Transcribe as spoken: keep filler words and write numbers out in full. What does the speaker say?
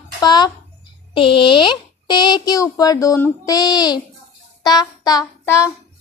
पा। टे, टे के ऊपर दो नुक्ते। ता ता ता।